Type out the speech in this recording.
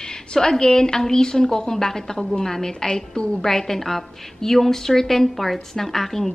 So again, ang reason ko kung bakit ako gumamit ay to brighten up yung certain parts ng aking